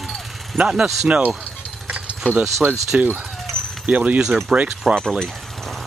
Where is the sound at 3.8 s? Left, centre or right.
Right.